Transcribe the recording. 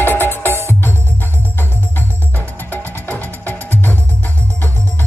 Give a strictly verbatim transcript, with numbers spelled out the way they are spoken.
(no speech)